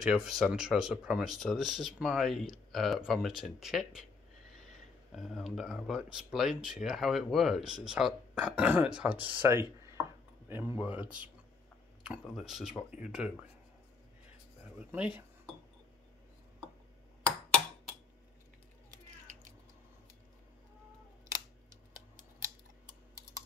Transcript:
Video for Santa, as I promised her. This is my vomiting chick, and I will explain to you how it works. It's hard to say in words, but this is what you do. Bear with me.